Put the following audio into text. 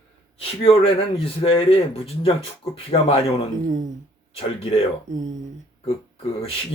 12월에는 이스라엘이 무진장 춥고 비가 많이 오는 절기래요. 그 시기.